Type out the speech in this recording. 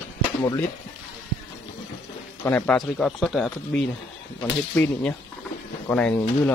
1 lít. Con này Panasonic có áp suất này, áp suất bi này, còn hết pin này nhá. Con này như là.